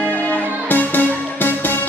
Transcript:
(no speech)